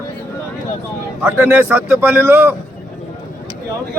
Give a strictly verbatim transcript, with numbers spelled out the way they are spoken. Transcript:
అటనే సత్తుపల్లిలో.